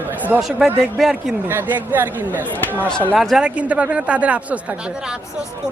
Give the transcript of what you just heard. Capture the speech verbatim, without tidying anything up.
দর্শক ভাই দেখবে আর কিনবে। হ্যাঁ, দেখবে আর কিনবে। মাশাআল্লাহ। আর যারা কিনতে পারবে না তাদের আফসোস থাকবে। তাদের আফসোস।